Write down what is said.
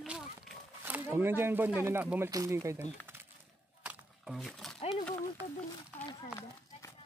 Huwag nandiyan, Bon. Doon na, bumalik din kayo doon. Okay. Ay, nagpumunta doon sa kalsada.